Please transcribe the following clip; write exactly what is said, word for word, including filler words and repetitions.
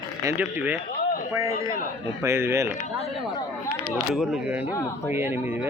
ఏం చెప్తివే? ముప్పై ఐదు వేలు. ముప్పై ఐదు వేలు. గుడ్డు గుడ్లు చూడండి, ముప్పై ఎనిమిది వేలు.